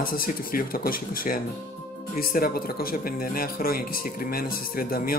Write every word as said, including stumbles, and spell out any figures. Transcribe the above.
Επανάσταση του χίλια οκτακόσια είκοσι ένα. Ύστερα από τριακόσια πενήντα εννέα χρόνια και συγκεκριμένα στις τριάντα μία.